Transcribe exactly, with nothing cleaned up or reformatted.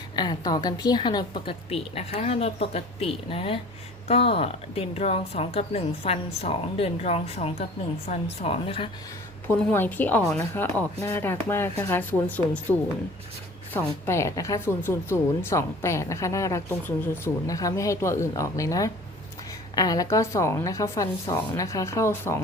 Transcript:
อ่าต่อกันที่ฮานอยปกตินะคะฮานอยปกตินะ ก็เด่นรอง สอง กับ หนึ่ง ฟัน สอง เด่นรอง สอง กับ หนึ่ง ฟัน สอง นะคะ ผลหวยที่ออกนะคะออกน่ารักมากนะคะ ศูนย์ ศูนย์ ศูนย์ สอง แปด นะคะ ศูนย์ ศูนย์ ศูนย์ สอง แปด นะคะ น่ารักตรง ศูนย์ ศูนย์ ศูนย์ นะคะ ไม่ให้ตัวอื่นออกเลยนะ อ่าแล้วก็ สอง นะคะ ฟัน สอง นะคะ เข้า สอง